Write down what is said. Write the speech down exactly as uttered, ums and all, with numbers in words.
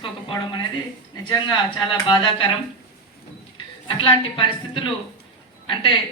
కోకపోవడం అనేది నిజంగా చాలా బాధాకరం. అట్లాంటి పరిస్థితులు అంటే.